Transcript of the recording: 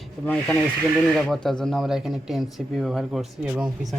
এবং এখানে এসিডেন্টের নিরাপত্তার জন্য আমরা এখানে একটি এমসিপি ব্যবহার করছি এবং পিছনে।